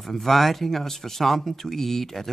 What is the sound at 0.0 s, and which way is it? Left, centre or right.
Speech, centre.